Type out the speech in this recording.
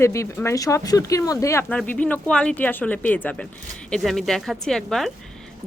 মানে সব শুটকির মধ্যেই আপনার বিভিন্ন কোয়ালিটি আসলে পেয়ে যাবেন। এই যে আমি দেখাচ্ছি একবার।